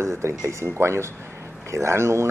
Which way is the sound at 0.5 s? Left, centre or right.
Right.